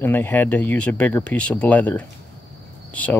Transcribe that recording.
And they had to use a bigger piece of leather. So.